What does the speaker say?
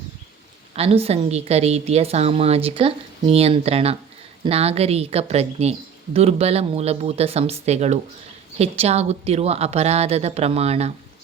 ಅನುಷಂಗಿಕ ರೀತಿಯ ಸಾಮಾಜಿಕ ನಿಯಂತ್ರಣ, ನಾಗರಿಕ ಪ್ರಜ್ಞೆ, ದುರ್ಬಲ ಮೂಲಭೂತ ಸಂಸ್ಥೆಗಳು, ಹೆಚ್ಚಾಗುತ್ತಿರುವ ಅಪರಾಧದ ಪ್ರಮಾಣ.